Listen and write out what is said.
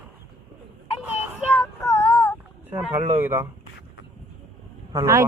아니, 쉬었고. 세안 발라, 여기다. 발라봐.